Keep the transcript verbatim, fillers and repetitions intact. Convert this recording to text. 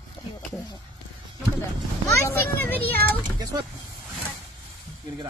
Okay. Look at that. My sing the video. Guess what? You're gonna get out.